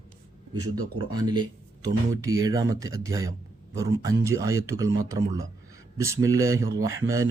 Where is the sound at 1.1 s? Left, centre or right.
Centre.